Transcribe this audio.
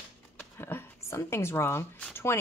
Something's wrong. 20.